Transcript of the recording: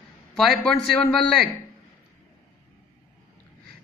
5.71 lakh.